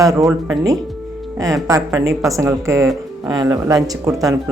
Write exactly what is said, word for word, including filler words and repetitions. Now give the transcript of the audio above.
Role பண்ணி back பண்ணி பசங்களுக்கு லஞ்சு கொடுத்து அனுப்பலாம்.